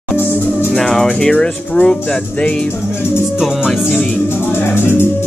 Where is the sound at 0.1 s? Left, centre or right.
Left.